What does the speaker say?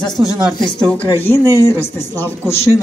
Заслуженого артиста України Ростислав Кушинов.